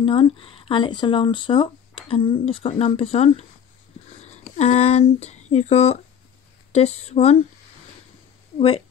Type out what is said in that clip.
On, and it's a long sock and it's got numbers on. And you got this one, which